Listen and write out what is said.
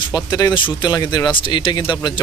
প্রত্যেকটা কিন্তু সুতি ওড়না কিন্তু রাস্ট, এইটা কিন্তু আপনার।